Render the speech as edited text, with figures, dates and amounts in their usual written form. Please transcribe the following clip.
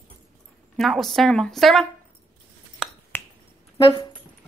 Not with Surma. Surma! Move.